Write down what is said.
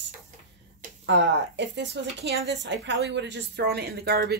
If this was a canvas, I probably would have just thrown it in the garbage.